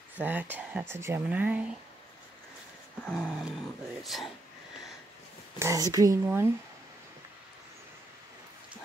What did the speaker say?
That's a Gemini. There's this green one.